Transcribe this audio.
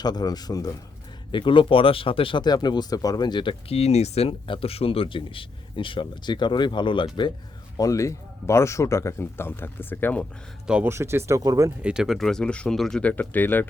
অসাধারণ সুন্দর। এগুলো পরার সাথে সাথে আপনি বুঝতে পারবেন যে এটা কী নিছেন, এত সুন্দর জিনিস। ইনশাল্লাহ যে কারোরই ভালো লাগবে। অনলি 1200 টাকা কিন্তু দাম থাকতেছে, কেমন? তো অবশ্যই চেষ্টা করবেন এই টাইপের ড্রেসগুলো সুন্দর যদি একটা টেইলার।